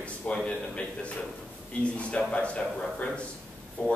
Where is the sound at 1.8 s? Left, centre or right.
Centre.